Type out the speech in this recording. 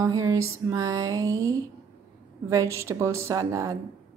Here is my vegetable salad.